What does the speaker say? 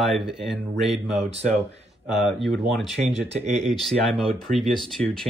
In RAID mode. So you would want to change it to AHCI mode previous to